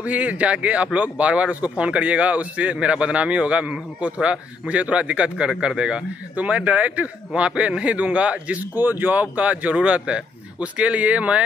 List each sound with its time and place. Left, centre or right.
0.0 s speech: right
8.7 s speech: right